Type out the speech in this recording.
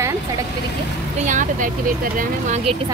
सड़क पे देखिए, तो यहाँ पे बैठ के वेट कर रहे हैं, वहाँ गेट के।